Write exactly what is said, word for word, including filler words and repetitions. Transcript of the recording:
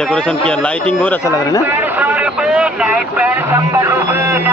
Decoration किया, lighting बहुत अच्छा लग रहा है ना।